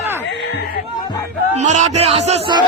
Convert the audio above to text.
मराठे असंच.